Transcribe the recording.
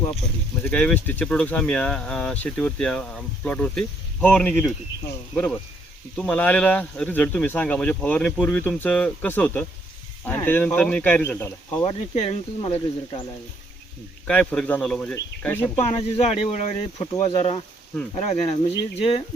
वापरले. म्हणजे काही वेस्टेजचे प्रोडक्ट्स आम्ही या शेतीवरती, या प्लॉटवरती फवारणी केली होती. हो. बरोबर. तुम्हाला आलेला रिझल्ट तुम्ही सांगा, म्हणजे फवारणीपूर्वी तुमचं कसं होतं आणि नाही, त्याच्यानंतर काय रिझल्ट आला? फवारणी केल्यानंतर मला रिझल्ट आला आहे. काय फरक जाणवला, म्हणजे काय सांगू? म्हणजे पानाची जाडी वगैरे, फुटवा जरा राहणार, म्हणजे जे.